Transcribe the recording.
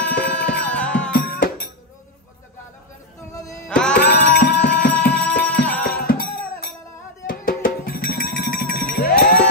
రోజులు కొంతకాలం గడుస్తున్నది.